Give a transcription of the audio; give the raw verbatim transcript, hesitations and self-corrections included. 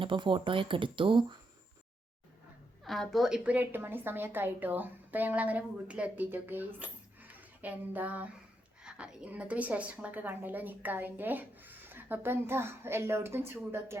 അപ്പോൾ ഫോട്ടോയൊക്കെ എടുത്തു. അപ്പോൾ ഇപ്പോൾ ഒരു എട്ട് മണി സമയമൊക്കെ ആയിട്ടോ. അപ്പോൾ ഞങ്ങളങ്ങനെ വീട്ടിലെത്തിയിട്ടോ ഗൈസ്. എന്താ ഇന്നത്തെ വിശേഷങ്ങളൊക്കെ കണ്ടല്ലോ നിക്കാവിന്റെ. അപ്പോൾ എന്താ എല്ലായിടത്തും ചൂടൊക്കെ.